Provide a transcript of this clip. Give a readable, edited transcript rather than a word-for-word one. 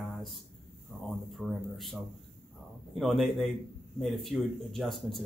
Guys on the perimeter. So, you know, and they made a few adjustments.